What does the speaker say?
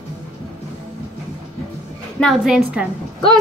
Now it's Zane's turn. Go.